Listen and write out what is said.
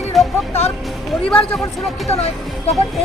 রক্ষক তার পরিবার যখন সুরক্ষিত নয় তখন।